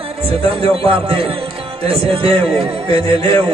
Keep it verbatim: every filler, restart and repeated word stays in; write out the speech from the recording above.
Să dăm deoparte P S D-ul, P N L-ul,